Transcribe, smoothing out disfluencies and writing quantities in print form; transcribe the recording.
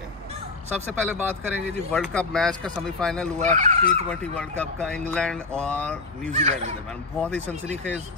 सबसे पहले बात करेंगे जी world cup match का सेमीफाइनल हुआ T20 world cup का, इंग्लैंड और न्यूजीलैंड के दरमियान। बहुत ही सनसनीखेज।